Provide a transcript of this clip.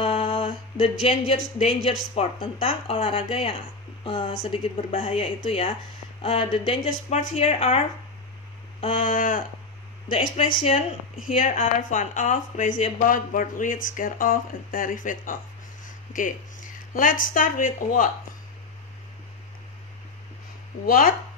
The danger sport, tentang olahraga yang sedikit berbahaya itu ya. The danger sport here are the expression here are fond of, crazy about, bored with, scared of, and terrified of. Okay, let's start with what. What.